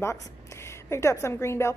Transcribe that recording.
Box. Picked up some green bell